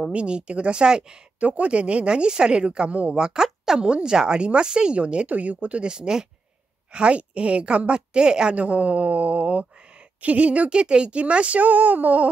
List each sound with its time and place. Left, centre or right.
0.1 s a woman's voice: right
1.4 s a woman's voice: right
3.4 s a sound: centre
3.8 s a woman's voice: centre